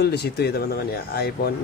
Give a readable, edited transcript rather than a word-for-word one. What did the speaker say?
Di situ ya teman-teman ya, iPhone.